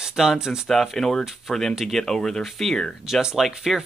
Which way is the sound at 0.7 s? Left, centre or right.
Centre.